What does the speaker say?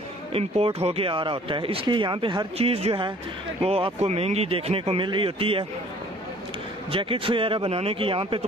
Import होके आ रहा होता है, इसलिए यहाँ पे हर चीज़ जो है वो आपको महंगी देखने को मिल रही होती है। जैकेट्स वगैरह बनाने की यहाँ पे तो।